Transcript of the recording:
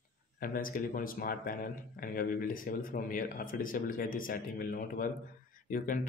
And friends, click on smart panel and we will disable from here. After disable guys, this setting will not work. You can